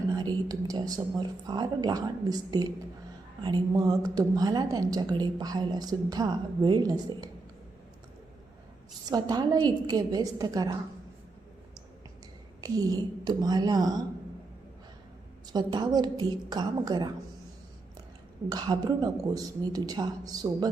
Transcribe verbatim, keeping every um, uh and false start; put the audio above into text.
करणारे तुमच्यासमोर फार लहान दिसतील आणि मग तुम्हाला त्यांच्याकडे पाहायलासुद्धा वेळ नसेल. स्वतःला इतके व्यस्त करा की तुम्हाला स्वतःवरती काम करा. घाबरू नकोस, मी तुझ्या सोबत.